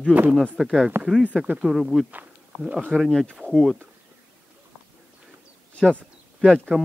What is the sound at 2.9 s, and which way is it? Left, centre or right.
Speech, centre.